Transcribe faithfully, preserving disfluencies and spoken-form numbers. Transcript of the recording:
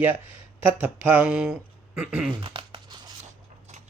ทัตถพัง